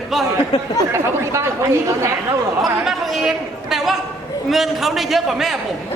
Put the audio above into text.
ก็เห็น แต่เขาก็มีบ้านของเขาเองแล้วนะ เขามีบ้านเขาเอง แต่ว่าเงินเขาเนี่ยเยอะกว่าแม่ผม